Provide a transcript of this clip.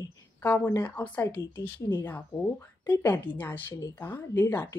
ကာဗွန်ဒိုင်အောက်ဆိုက်တွေတည်ရှိနေတာကိုသိပ္ပံပညာရှင်တွေကလေ့လာတွေ့